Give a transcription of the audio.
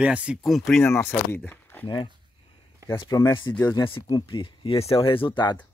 Venham a se cumprir na nossa vida, né? Que as promessas de Deus venham a se cumprir. E esse é o resultado.